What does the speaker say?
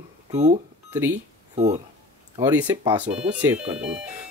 234 और इसे पासवर्ड को सेव कर दूंगा।